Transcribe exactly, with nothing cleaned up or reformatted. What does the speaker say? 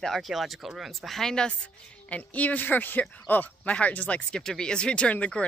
The archaeological ruins behind us, and even from here, oh, my heart just like skipped a beat as we turned the corner.